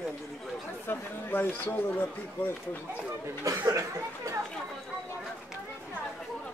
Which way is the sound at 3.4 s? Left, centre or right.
Right.